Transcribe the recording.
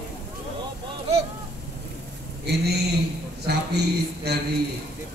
Ini sapi dari.